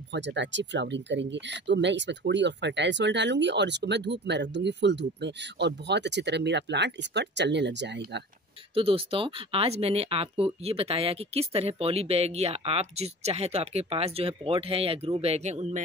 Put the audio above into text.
बहुत ज़्यादा अच्छी फ्लावरिंग करेंगे। तो मैं इसमें थोड़ी और फर्टाइल सॉइल डालूंगी और इसको मैं धूप में रख दूंगी, फुल धूप में, और बहुत अच्छी तरह मेरा प्लांट इस पर चलने लग जाएगा। तो दोस्तों आज मैंने आपको ये बताया कि किस तरह पॉली बैग या आप जिस चाहे तो आपके पास जो है पॉट है या ग्रो बैग है उनमें।